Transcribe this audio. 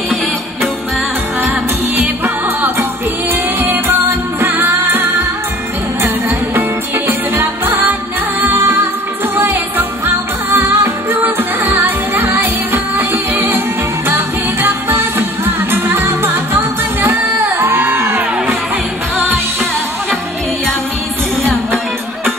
ลุงมามีพ่อของพี่บนหา เมื่อไรพี่จะกลับบ้านนา ช่วยส่งข่าวมาล่วงหน้าจะได้ไหม หากพี่กลับมาซื้อผ้าตาฝากน้องไปเด้อ ให้คอยเจอนะพี่อยากมีเสื้อใหม่